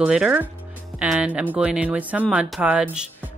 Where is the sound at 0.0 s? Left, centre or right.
Centre.